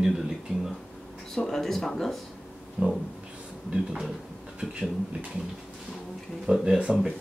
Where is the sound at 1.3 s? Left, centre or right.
Centre.